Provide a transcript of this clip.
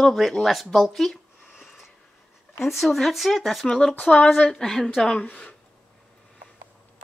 Little bit less bulky. And so that's it. That's my little closet. And